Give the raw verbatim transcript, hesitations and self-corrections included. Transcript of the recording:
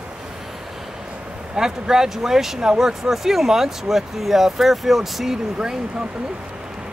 After graduation, I worked for a few months with the uh, Fairfield Seed and Grain Company.